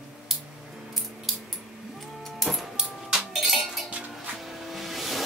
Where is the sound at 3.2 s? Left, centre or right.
Centre.